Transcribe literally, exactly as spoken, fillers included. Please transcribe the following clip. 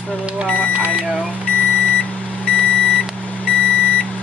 For a little while, I know.